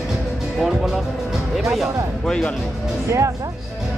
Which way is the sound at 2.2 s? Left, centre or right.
Centre.